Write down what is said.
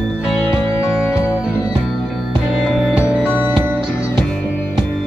(no speech)